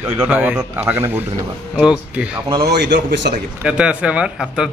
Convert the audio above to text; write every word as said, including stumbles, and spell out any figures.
ঈদৰ দাৱাতত অহাৰ কাৰণে বহুত ধন্যবাদ। অ'কে। আপোনালোকক ঈদৰ শুভেচ্ছা থাকিল। ইয়াতে আছে আমাৰ আফতাব।